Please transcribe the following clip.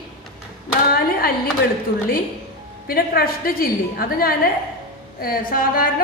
4 അല്ലി വെളുത്തുള്ളി, പിന്നെ ക്രഷ്ഡ് ചില്ലി. അത് ഞാൻ സാധാരണ.